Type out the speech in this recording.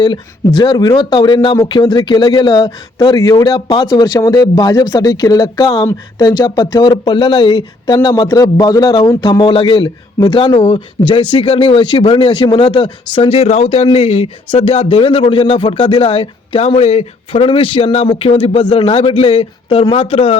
जर विनोद तावडेंना मुख्यमंत्री केलं गेलं तर एवढ्या 5 वर्षामध्ये भाजपसाठी केलेलं काम त्यांच्या पथ्यावर पडलं नाही, त्यांना मात्र बाजूला राहून थांबावं लागेल. मित्रांनो, जैसी करणी वैसी भरणी अशी म्हणत संजय राऊत यांनी सध्या देवेंद्र फडणवीस यांना फटका दिला आहे. त्यामुळे फडणवीस यांना मुख्यमंत्रीपद जर नाही भेटले तर मात्र.